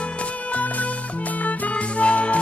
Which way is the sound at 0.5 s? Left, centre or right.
Left.